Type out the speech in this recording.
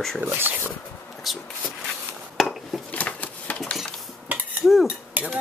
Grocery list for next week. Woo! Yep.